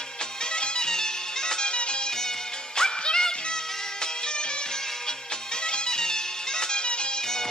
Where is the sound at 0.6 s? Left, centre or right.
Left.